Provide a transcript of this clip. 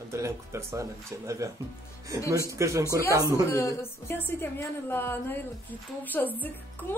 Întâlneam cu persoana, gen aveam. Nu știu că și încurcam numele. Ia să uitam Iana la noi la YouTube și zic, cum.